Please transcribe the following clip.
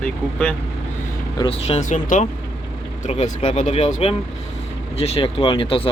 Tej kupy. Roztrzęsłem to. Trochę z chlewa dowiozłem. Dzisiaj aktualnie to.